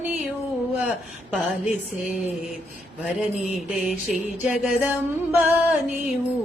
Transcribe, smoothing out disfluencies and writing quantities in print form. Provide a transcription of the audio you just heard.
ಹೂವ ಪಾಲಿಸೆ, ವರ ನೀಡೆ ಶ್ರೀ ಜಗದಂಬ ನೀವು.